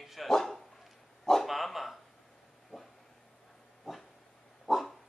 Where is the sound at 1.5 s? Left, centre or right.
Centre.